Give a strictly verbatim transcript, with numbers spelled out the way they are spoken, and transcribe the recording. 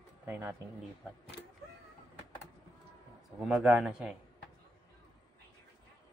Try natin ilipat. So, gumagana siya eh.